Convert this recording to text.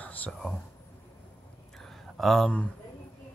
So,